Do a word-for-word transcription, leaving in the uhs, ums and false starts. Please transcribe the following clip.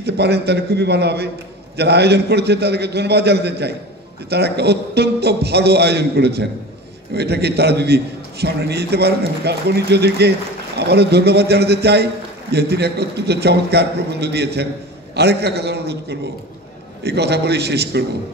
পারেন তাহলে খুবই ভালো হবে। যারা আয়োজন করেছে তাদেরকে ধন্যবাদ জানাতে চাই যে তারা একটা অত্যন্ত ভালো আয়োজন করেছেন এবং এটাকে তারা যদি সামনে নিয়ে যেতে পারেন। এবং গনি চৌধুরীকে আবারও ধন্যবাদ জানাতে চাই যে তিনি একটা অত্যন্ত চমৎকার প্রবন্ধ দিয়েছেন। আরেকটা কথা অনুরোধ করব, এই কথা বলেই শেষ করব।